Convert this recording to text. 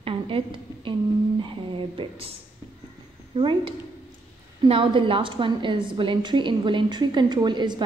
And it inhibits, right? Now the last one is voluntary. Involuntary control is by